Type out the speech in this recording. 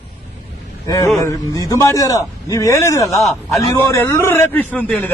ಇದು ಮಾಡಿದಾರ, ನೀವು ಹೇಳಿದ್ರಲ್ಲ, ಅಲ್ಲಿರುವವರು ಎಲ್ಲರೂ ರೇಪಿಸ್ಟ್ ಅಂತ ಹೇಳಿದಾರೆ.